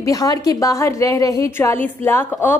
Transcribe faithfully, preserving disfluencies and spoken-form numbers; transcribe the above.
बिहार के बाहर रह रहे चालीस लाख।